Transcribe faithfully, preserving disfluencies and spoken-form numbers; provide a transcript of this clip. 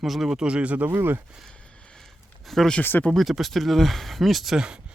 Можливо, теж і задавили. Коротше, все побите, постріляне місце.